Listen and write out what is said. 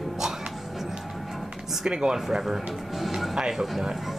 This is gonna go on forever. I hope not.